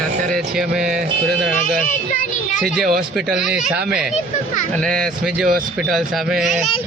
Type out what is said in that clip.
અત્યારે છીએ અમે સુરેન્દ્રનગર સીજે હોસ્પિટલની સામે અને સીજે હોસ્પિટલ સામે.